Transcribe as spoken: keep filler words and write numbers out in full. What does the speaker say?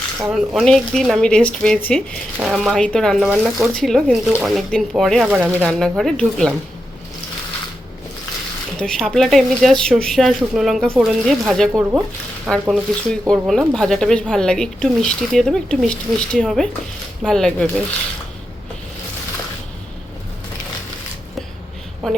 কারণ অনেক দিন আমি রেস্ট পেয়েছি। মাই তো রান্নাবান্না করছিল, কিন্তু অনেক দিন পরে আবার আমি রান্নাঘরে ঢুকলাম। তো শাপলাটা এমনি জাস্ট সর্ষে আর শুকনো লঙ্কা ফোড়ন দিয়ে ভাজা করব, আর কোনো কিছুই করব না। ভাজাটা বেশ ভালো লাগে, একটু মিষ্টি দিয়ে দেবো, একটু মিষ্টি মিষ্টি হবে, ভাল লাগবে বেশ। অনেক।